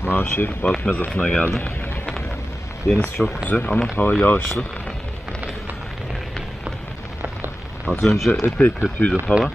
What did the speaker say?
Mavişehir balık mezatına geldim. Deniz çok güzel ama hava yağışlı. Az önce epey kötüydü hava.